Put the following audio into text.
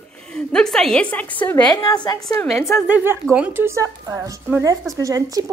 Donc ça y est, 5 semaines, hein, 5 semaines, ça se dévergonde tout ça. Alors, je me lève parce que j'ai un petit